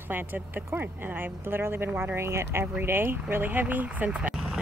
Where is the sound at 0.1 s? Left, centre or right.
Right.